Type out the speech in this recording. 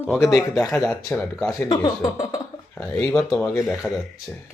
তোমাকে দেখা যাচ্ছে না, একটু কাছে নিয়ে এসো। হ্যাঁ, এইবার তোমাকে দেখা যাচ্ছে।